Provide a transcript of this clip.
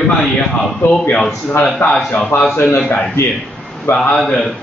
慢也好，都表示它的大小发生了改变，把它的。